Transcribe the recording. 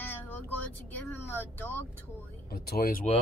And we're going to give him a dog toy. A toy as well?